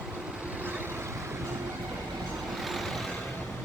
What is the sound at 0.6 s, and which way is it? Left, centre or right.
Vehicle, right.